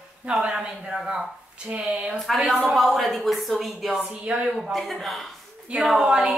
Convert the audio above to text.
No, veramente, raga. Cioè, avevamo paura di questo video. Sì, io avevo paura. Io Però...